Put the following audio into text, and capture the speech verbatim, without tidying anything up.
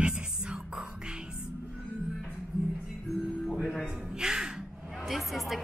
This is so cool, guys. Oh, very nice. Yeah. This is the